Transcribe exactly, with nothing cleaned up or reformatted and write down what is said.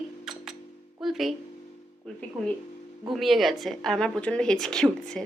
কুলফি কুলফি ঘুমিয়ে ঘুমিয়ে গেছে, আর আমার প্রচণ্ড হেঁচকি উঠছে।